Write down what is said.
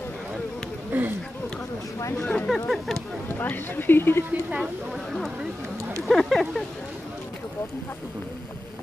Beispiel.